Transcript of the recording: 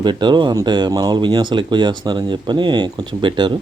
పెట్టారు. అంటే మన వాళ్ళు విన్యాసాలు ఎక్కువ చేస్తున్నారని చెప్పని కొంచెం పెట్టారు.